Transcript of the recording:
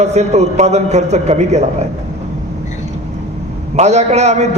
असेल तर उत्पादन खर्च कमी केला पाहिजे. माझ्याकडे आम्ही.